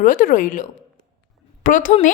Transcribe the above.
রইল। প্রথমে।